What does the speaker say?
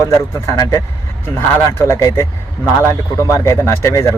జరుగుతుందనంటే నాలాంటి వాళ్ళకైతే, నాలాంటి కుటుంబానికి అయితే నష్టమే జరుగుతుంది.